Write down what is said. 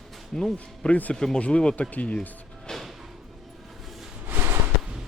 Ну, в принципі, можливо, так і є.